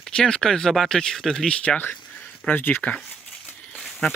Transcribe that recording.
Ciężko jest zobaczyć w tych liściach prawdziwka.